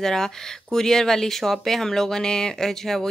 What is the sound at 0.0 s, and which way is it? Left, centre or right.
Speech, centre.